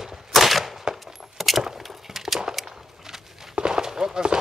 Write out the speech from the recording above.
Вот.